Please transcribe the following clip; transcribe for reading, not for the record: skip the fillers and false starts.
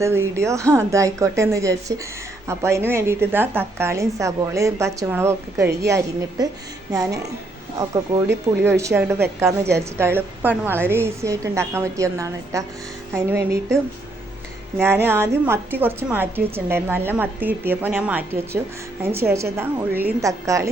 Video അതായിക്കോട്ടെ എന്ന് വിചാരിച്ച്. അപ്പോൾ അതിന് വേണ്ടിയിട്ട് ഇതാ തക്കാളിയും സബോളയും പച്ചമുളകും ഒക്കെ കഴുകി അരിഞ്ഞിട്ട് ഞാൻ ഒക്കെ കൂടി പുളി ഒഴിച്ച് അങ്ങോട്ട് വെക്കാമെന്ന് വിചാരിച്ചിട്ട്. എളുപ്പമാണ്, വളരെ ഈസി ആയിട്ട് ഉണ്ടാക്കാൻ പറ്റിയ ഒന്നാണ് കേട്ടോ. അതിന് വേണ്ടിയിട്ട് ഞാൻ ആദ്യം മത്തി കുറച്ച് മാറ്റി വെച്ചിട്ടുണ്ടായിരുന്നു. നല്ല മത്തി കിട്ടിയപ്പോൾ ഞാൻ മാറ്റി വെച്ചു. അതിന് ശേഷം ഇതാ ഉള്ളിയും തക്കാളി.